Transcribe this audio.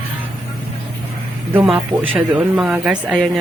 Dumapo siya doon, mga guys. Ayaw niya.